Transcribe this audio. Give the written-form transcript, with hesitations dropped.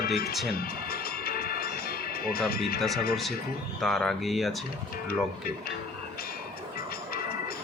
দেখছেন ওটা বিদ্যাসাগর সেতু, তার আগেই আছে লক গেট।